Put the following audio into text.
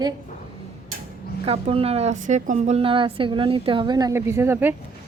কাপড় নাড়া আছে, কম্বল নাড়া আছে, এগুলো নিতে হবে, নাহলে ভিজে যাবে।